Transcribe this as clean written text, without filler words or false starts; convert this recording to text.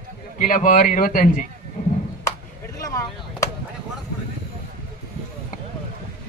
Keezhapavur 25.